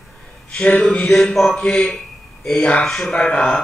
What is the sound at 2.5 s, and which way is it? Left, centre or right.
Mantra, left.